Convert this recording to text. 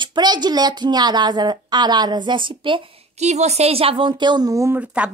Predileto em Araras SP, que vocês já vão ter o número, tá?